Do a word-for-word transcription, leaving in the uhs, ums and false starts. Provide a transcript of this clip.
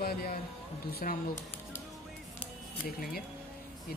बाद यार दूसरा हम लोग देख लेंगे। ये।